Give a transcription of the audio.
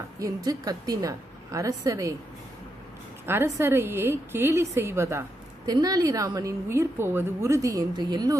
என்று கத்தினார். அரசரையே கேலி செய்வதா? தெனாலிராமனின் உயிர் போவது உறுதி என்று எல்லோரும்.